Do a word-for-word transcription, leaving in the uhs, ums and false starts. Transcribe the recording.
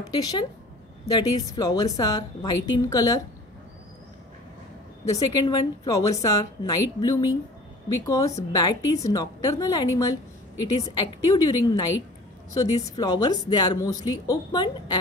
Adaptation, that is, flowers are white in color. The second one, flowers are night blooming because bat is nocturnal animal, it is active during night. So these flowers, they are mostly open.